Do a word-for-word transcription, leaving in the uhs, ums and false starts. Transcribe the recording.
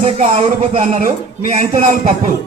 ఓడిపోతా అన్నారు. మీ అంచనాలు తప్పు.